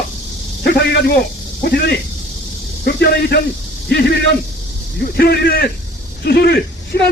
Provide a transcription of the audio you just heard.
설탕해가지고 고치더니 급기야는 2021년 7월 1일에 수소를 10만.